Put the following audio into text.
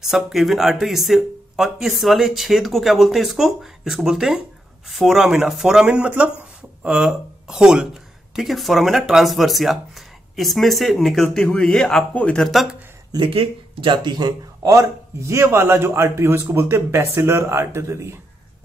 Subclavian artery इससे, और इस वाले छेद को क्या बोलते हैं इसको, इसको बोलते हैं फोरामिना। फोरामिन मतलब होल, ठीक है, फोरामिना ट्रांसवर्सिया। इसमें से निकलते हुए ये आपको इधर तक लेके जाती हैं। और ये वाला जो आर्टरी हो इसको बोलते हैं बेसिलर आर्टरी।